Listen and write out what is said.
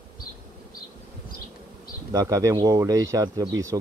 Dacă avem ouăle aici, ar trebui să o